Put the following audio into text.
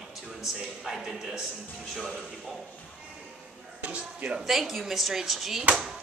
To and say, I did this, and can show other people. Just get up. Thank you, Mr. HG.